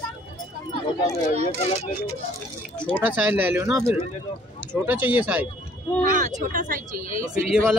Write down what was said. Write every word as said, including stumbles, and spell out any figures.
छोटा साइज ले लो ना फिर, छोटा चाहिए साइज। हाँ, छोटा साइज चाहिए। तो फिर ये वाला।